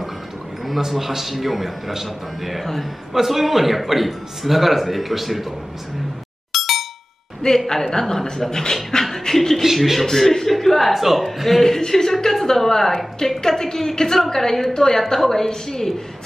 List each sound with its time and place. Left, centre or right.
0.7 s a man's voice: centre
2.6 s a woman's voice: centre
3.1 s a man's voice: centre
6.5 s clang: centre
7.4 s a woman's voice: centre
9.6 s a man's voice: centre
10.0 s a woman's voice: centre
10.9 s a man's voice: centre
11.6 s a woman's voice: centre